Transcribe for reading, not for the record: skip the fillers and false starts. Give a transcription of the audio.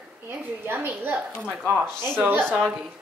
Andrew, yummy, look. Oh my gosh, so soggy.